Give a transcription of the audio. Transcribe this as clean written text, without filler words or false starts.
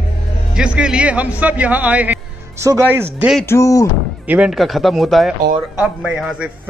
जिसके लिए हम सब यहाँ आए हैं। So guys, day 2 event का खत्म होता है और अब मैं यहाँ से।